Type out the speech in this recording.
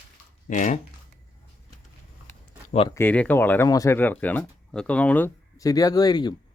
Work area ഒക്കെ വളരെ മോശമായിട്ട് കിടക്കുകയാണ്. അതൊക്കെ നമ്മൾ ശരിയാക്കുമായിരിക്കും.